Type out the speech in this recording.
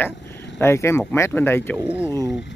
Đây cái 1 mét bên đây chủ.